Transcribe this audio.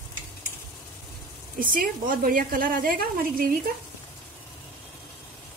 इससे बहुत बढ़िया कलर आ जाएगा हमारी ग्रेवी का।